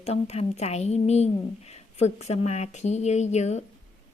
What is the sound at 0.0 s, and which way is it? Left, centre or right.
Speech, left.